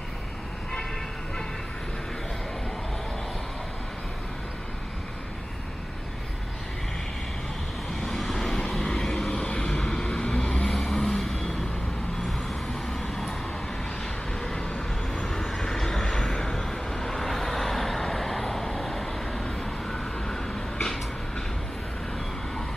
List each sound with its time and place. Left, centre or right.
8.0 s vehicle: centre; by 10.6 s left
10.6 s vehicle: centre
13.0 s vehicle: centre
14.4 s vehicle: centre